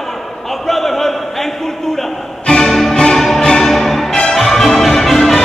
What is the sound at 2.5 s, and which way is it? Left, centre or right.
Music, centre.